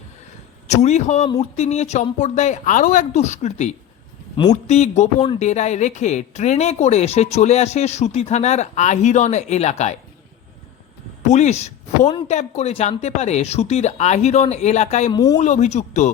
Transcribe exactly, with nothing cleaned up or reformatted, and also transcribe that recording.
চুরি হওয়া মূর্তি নিয়ে চম্পট দেয় আরও এক দুষ্কৃতী। মূর্তি গোপন ডেরায় রেখে ট্রেনে করে সে চলে আসে সুতি থানার আহিরন এলাকায়। Police phone tap করে জানতে পারে সুতির আহিরন এলাকায় মূল অভিযুক্ত।